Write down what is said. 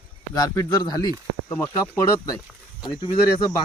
गारपीट जर झाली तर मका पडत नाही. आणि तुम्ही जर याचं